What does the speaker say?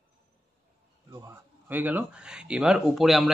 লোহা হয়ে গেল। এবার উপরে আমরা।